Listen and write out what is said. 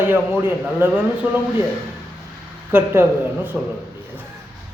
ஐயா மோடியை நல்லவன்னு சொல்ல முடியாது, கெட்டவன்னு சொல்ல முடியாது.